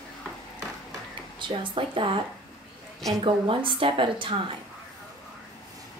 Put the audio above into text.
Just like that. And go one step at a time.